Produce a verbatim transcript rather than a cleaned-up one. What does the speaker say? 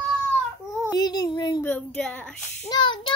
Eating Rainbow Dash. No, no.